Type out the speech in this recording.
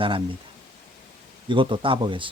나랍니다. 이것도 따보겠습니다.